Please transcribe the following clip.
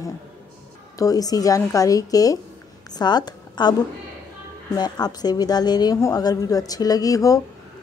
हैं। तो इसी जानकारी के साथ अब मैं आपसे विदा ले रही हूँ। अगर वीडियो अच्छी लगी हो।